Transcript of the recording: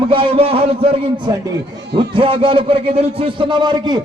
వివాహాలు జరిగించండి. ఉద్యోగాల కొరకు ఎదురు చూస్తున్న వారికి.